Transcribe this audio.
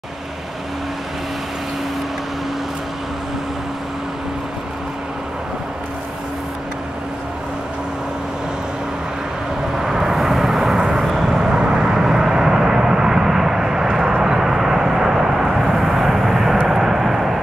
(no speech)